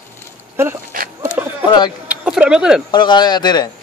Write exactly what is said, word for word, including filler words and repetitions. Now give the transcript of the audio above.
لا لا قفر عم يطيرين. ولا قال يطيرين.